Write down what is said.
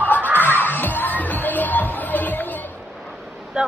So